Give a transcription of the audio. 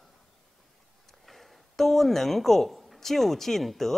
都能够就近得。